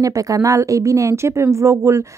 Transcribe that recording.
Pe canal. Ei bine, începem vlogul.